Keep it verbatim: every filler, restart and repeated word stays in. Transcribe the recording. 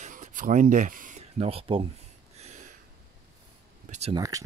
Freunde, Nachbarn. Bis zur nächsten.